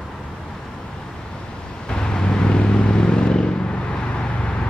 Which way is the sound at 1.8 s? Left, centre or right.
Centre.